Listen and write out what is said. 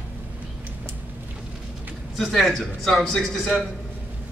Sister Angela, Psalm 67.